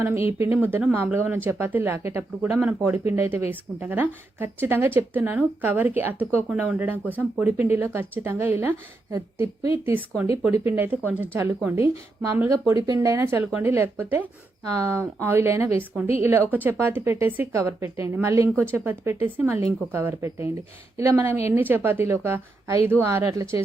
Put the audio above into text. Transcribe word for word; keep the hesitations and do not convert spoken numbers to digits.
మనం ఈ పిండి ముద్దను మామూలుగా మనం చపాతీలు లాకేటప్పుడు కూడా మనం పొడి పిండి అయితే వేసుకుంటాం కదా. ఖచ్చితంగా చెప్తున్నాను, కవర్కి అతుక్కోకుండా ఉండడం కోసం పొడిపిండిలో ఖచ్చితంగా ఇలా తిప్పి తీసుకోండి. పొడిపిండి అయితే కొంచెం చల్లుకోండి. మామూలుగా పొడిపిండి అయినా చల్లుకోండి, లేకపోతే ఆయిల్ అయినా వేసుకోండి. ఇలా ఒక చపాతి పెట్టేసి కవర్ పెట్టేయండి, మళ్ళీ ఇంకో చపాతి పెట్టేసి మళ్ళీ ఇంకో కవర్ పెట్టేయండి. ఇలా మనం ఎన్ని చపాతీలు ఒక ఐదు ఆరు అట్లా.